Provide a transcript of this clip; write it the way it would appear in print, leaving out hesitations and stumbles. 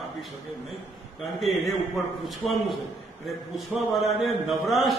આપી શકે નહીં, કારણ કે એને ઉપર પૂછવાનું છે અને પૂછવાવાળાને નવરાશ.